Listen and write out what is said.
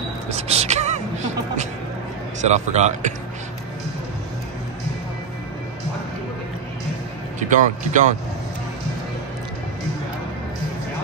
Said I forgot. Keep going, keep going.